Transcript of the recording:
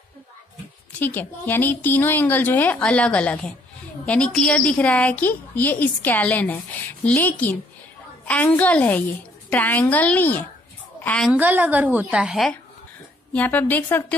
ठीक है, यानी तीनों एंगल जो है अलग अलग है, यानी क्लियर दिख रहा है कि ये स्केलन है, लेकिन एंगल है, ये ट्रायंगल नहीं है। एंगल अगर होता है, यहाँ पे आप देख सकते हो।